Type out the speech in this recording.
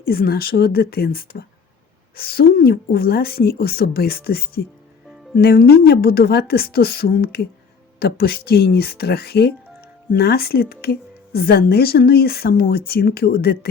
Із нашого дитинства. Сумнів у власній особистості, невміння будувати стосунки та постійні страхи – наслідки заниженої самооцінки у дитинстві.